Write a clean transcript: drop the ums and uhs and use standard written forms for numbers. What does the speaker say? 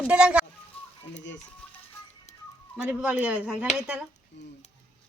అన్ని చేసి. మరి ఇప్పుడు వాళ్ళు సగినాలు అవుతారా?